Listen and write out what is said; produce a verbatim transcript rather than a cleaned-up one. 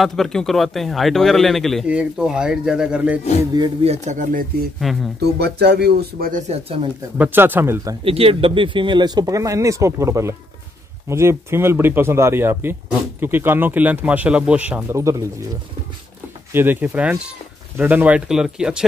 पर क्यों करवाते हैं? हाइट वगैरह लेने के लिए? एक तो हाइट ज्यादा कर लेती है, वेट भी अच्छा कर लेती है, हम्म हम्म। तो बच्चा भी उस वजह से अच्छा मिलता है। बच्चा अच्छा मिलता है। एक ये डब्बी फीमेल है, इसको पकड़ना नहीं, इसको पकड़ो पहले। मुझे फीमेल बड़ी पसंद आ रही है आपकी, क्योंकि कानों की लेंथ माशाल्लाह बहुत शानदार। उधर लीजिएगा। ये देखिए friends, red and white colour की अच्छे।